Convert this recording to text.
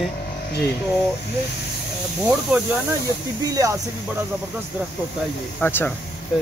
जी। तो ये बोहड़ को जो है ना, ये तिब्बी लिहाज से भी बड़ा ज़बरदस्त दरख्त होता है ये। अच्छा।